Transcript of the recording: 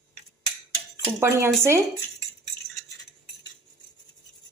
खूब बढ़िया से।